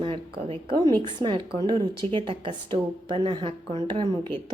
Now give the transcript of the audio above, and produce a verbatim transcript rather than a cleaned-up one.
ಮಾಡ್ಕೋಬೇಕು. ಮಿಕ್ಸ್ ಮಾಡಿಕೊಂಡು ರುಚಿಗೆ ತಕ್ಕಷ್ಟು ಉಪ್ಪನ್ನು ಹಾಕ್ಕೊಂಡ್ರೆ ಮುಗೀತು.